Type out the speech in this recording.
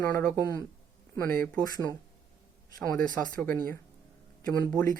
নানা রকম মানে প্রশ্ন আমাদের শাস্ত্রকে নিয়ে, যেমন বলি।